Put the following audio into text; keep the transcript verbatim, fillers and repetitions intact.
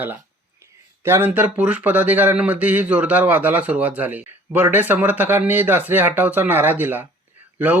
झाला. त्यानंतर पुरुष पदाधिकाऱ्यांमध्येही जोरदार वादाला सुरुवात झाली. बर्डे समर्थकांनी दासरी हटावचा नारा दिला. लहू.